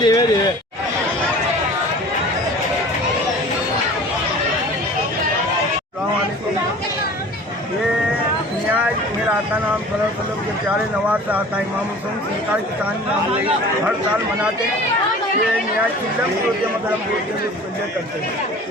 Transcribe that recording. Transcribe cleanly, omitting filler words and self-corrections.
ये नियाज मेरा आका नाम सल्लल्लाहु अलैहि वसल्लम के प्यारे नवाज आका इमाम हुसैन सरकार की शान में हम हर साल मनाते हैं। ये नियाज चिल्लम की होती है, मगर हम 2-3 रोज़ पहले करते हैं।